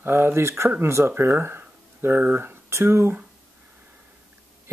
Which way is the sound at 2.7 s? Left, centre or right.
Right.